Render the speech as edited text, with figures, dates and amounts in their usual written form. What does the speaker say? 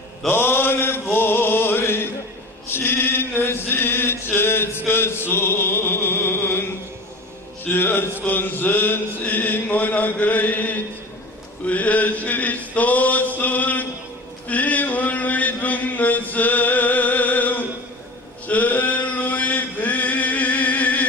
Dar voi, cine ziceți că sunt? Și răspunzând Simon a grăit: Tu ești Hristosul, Fiul lui Dumnezeu, celui viu.